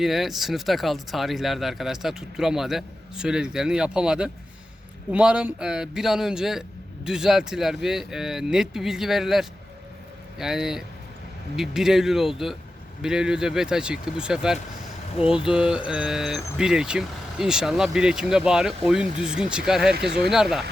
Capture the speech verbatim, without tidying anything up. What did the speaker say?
Yine sınıfta kaldı tarihlerde arkadaşlar. Tutturamadı. Söylediklerini yapamadı. Umarım e, bir an önce düzeltirler. Bir e, net bir bilgi verirler. Yani bir bir Eylül oldu. bir Eylül'de beta çıktı. Bu sefer oldu e, bir Ekim. İnşallah bir Ekim'de bari oyun düzgün çıkar. Herkes oynar da.